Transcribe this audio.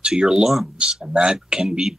to your lungs, and that can be